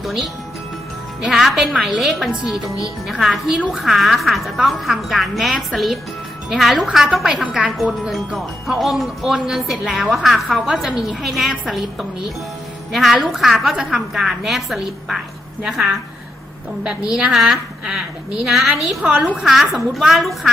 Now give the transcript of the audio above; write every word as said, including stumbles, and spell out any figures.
ตัวนี้ นะคะเป็นหมายเลขบัญชีตรงนี้นะคะ ที่ลูกค้าค่ะจะต้องทำการแนบสลิปนะคะลูกค้าต้องไปทำการโอนเงินก่อนพอโอนโอนเงินเสร็จแล้วอะค่ะเขาก็จะมีให้แนบสลิปตรงนี้ นะคะ ลูกค้าก็จะทำการแนบสลิปไปนะคะ ตรงแบบนี้นะคะอ่าแบบนี้นะ อันนี้พอลูกค้าสมมุติว่าลูกค้า